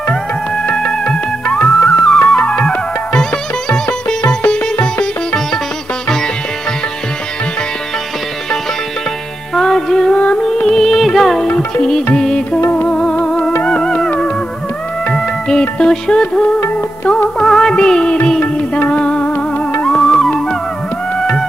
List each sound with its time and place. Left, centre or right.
0.8 s music: left
1.7 s music: centre
2.3 s music: centre
3.7 s music: centre
9.6 s music: centre
10.1 s music: left
10.4 s music: centre
15.9 s music: centre
19.9 s music: centre